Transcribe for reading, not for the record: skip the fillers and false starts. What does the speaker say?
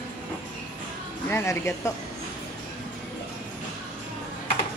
Yan, arigato.